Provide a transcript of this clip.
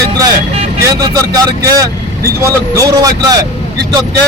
ಇದ್ರೆ, ಕೇಂದ್ರ ಸರ್ಕಾರಕ್ಕೆ ನಿಜವಾಗ್ಲೂ ಗೌರವ ಇದ್ರೆ ಇಷ್ಟೊತ್ತಿಗೆ.